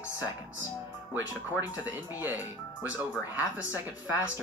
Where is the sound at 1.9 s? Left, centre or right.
Right.